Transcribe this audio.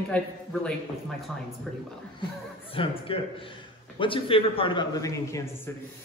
I relate with my clients pretty well. Sounds good. What's your favorite part about living in Kansas City?